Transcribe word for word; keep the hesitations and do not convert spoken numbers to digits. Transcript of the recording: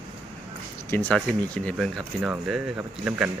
กินซาซิมิกินให้เบิ่งครับพี่น้องเด้อครับมากินนำกัน